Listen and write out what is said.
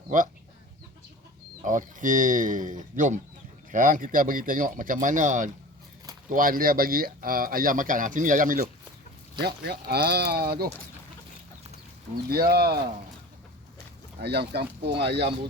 Wak. Okey, jom. Sekarang kita bagi tengok macam mana tuan dia bagi ayam makan. Ha, sini ayam dulu. Tengok, tengok. Ah, tu. Tu dia. Ayam kampung, ayam.